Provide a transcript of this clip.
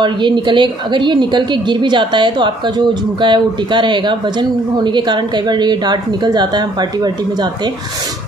और ये निकले, अगर ये निकल के गिर भी जाता है तो आपका जो झुमका है वो टिका रहेगा। वजन होने के कारण कई बार ये डार्ट निकल जाता है, हम पार्टी वार्टी में जाते हैं।